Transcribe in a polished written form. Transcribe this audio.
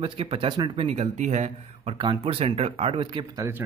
बज के 50 मिनट पर निकलती है और कानपुर सेंट्रल 8:45।